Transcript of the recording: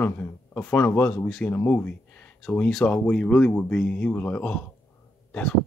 Of him, in front of us, we see in the movie. So when he saw what he really would be, he was like, oh, that's